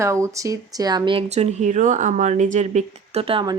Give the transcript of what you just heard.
উচিত যে আমি একজন হিরো, আমার নিজের ব্যক্তিত্বটা আমার।